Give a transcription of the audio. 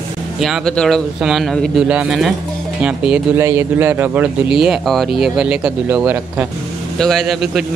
यहाँ पे थोड़ा सामान अभी धुला है मैंने, यहाँ पे ये धुला, ये धुला, रबड़ धुली है और ये वाले का धुला हुआ रखा है। तो गाइस अभी कुछ।